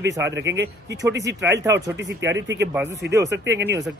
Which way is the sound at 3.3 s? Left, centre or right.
Right.